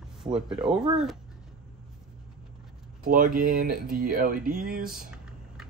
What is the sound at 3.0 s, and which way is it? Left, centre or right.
Speech, right.